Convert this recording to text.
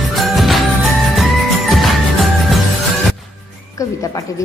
Kavita Patil.